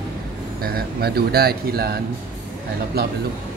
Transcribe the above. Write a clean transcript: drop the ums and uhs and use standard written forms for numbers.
นะฮะมาดูได้ที่ร้านถ่ายรอบๆเลยลูก